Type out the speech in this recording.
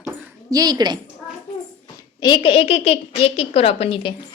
ये इकडे. एक एक एक एक एक एक करू आपण इथे.